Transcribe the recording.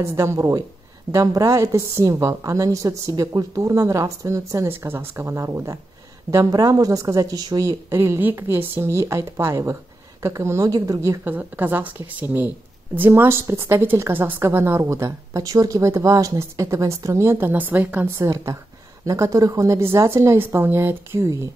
С домброй. Домбра – это символ, она несет в себе культурно-нравственную ценность казахского народа. Домбра, можно сказать, еще и реликвия семьи Айтпаевых, как и многих других казахских семей. Димаш, представитель казахского народа, подчеркивает важность этого инструмента на своих концертах, на которых он обязательно исполняет кюи.